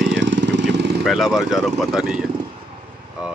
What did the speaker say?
नहीं है, क्योंकि पहला बार जा रहा हूँ, पता नहीं है।